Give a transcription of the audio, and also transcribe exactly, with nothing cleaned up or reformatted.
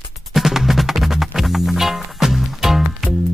(no speech)